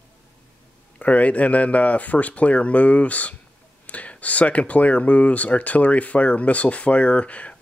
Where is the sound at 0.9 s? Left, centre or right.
Left.